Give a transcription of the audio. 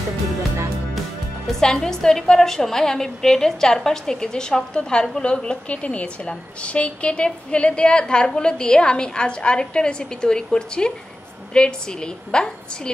ভুলবেন না। তো স্যান্ডউইচ তৈরি করার সময় আমি ব্রেডের চারপাশ থেকে যে শক্ত ধারগুলো ওগুলো কেটে নিয়েছিলাম, সেই কেটে ফেলে দেওয়া ধারগুলো দিয়ে আমি আজ আরেকটা রেসিপি তৈরি করছি, ব্রেড চিলি বা চিলি।